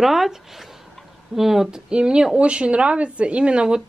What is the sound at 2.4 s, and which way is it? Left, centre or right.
Speech, right.